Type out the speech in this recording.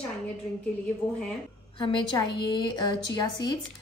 चाहिए ड्रिंक के लिए वो हैं, हमें चाहिए चिया सीड्स।